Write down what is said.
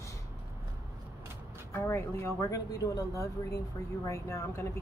All right, Leo, we're going to be doing a love reading for you right now. I'm going to be